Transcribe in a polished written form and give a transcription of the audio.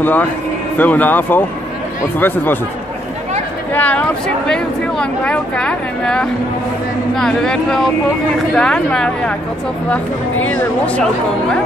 Vandaag veel in de aanval. Wat voor wedstrijd was het? Ja, nou, op zich bleef het heel lang bij elkaar. En nou, er werd wel pogingen gedaan, maar ja, ik had wel verwacht dat het eerder los zou komen.